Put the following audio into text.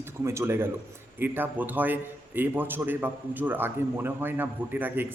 ঘুমে চলে গেল। এটা বোধহয় এবছরে বা পুজোর আগে মনে হয় না, ভোটের আগে।